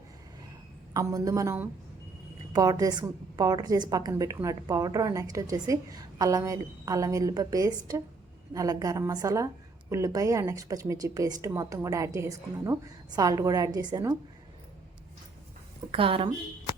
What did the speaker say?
ఆ ముందు మనం పౌడర్ చేసి పక్కన పెట్టుకున్నట్టు powder, and next వచ్చేసి అల్లం వెల్లుల్లిపాయ పేస్ట్, అలాగే గరం మసాలా, ఉల్లిపాయ అండ్ నెక్స్ట్ పచ్చిమిర్చి పేస్ట్ మొత్తం కూడా యాడ్ చేసుకున్నాను. సాల్ట్ కూడా యాడ్ చేశాను, కారం.